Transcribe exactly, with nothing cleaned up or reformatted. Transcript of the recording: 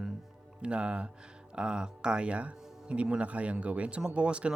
Na uh, kaya, hindi mo na kayang gawin. So magbawas ka ng